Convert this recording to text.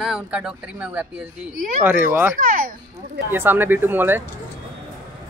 उनका डॉक्टरी में हुआ PhD। अरे वाह। ये सामने B2 mall है।